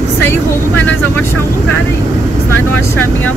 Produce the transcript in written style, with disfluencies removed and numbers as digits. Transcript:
Sem rumo, mas nós vamos achar um lugar aí. Se nós não achar minha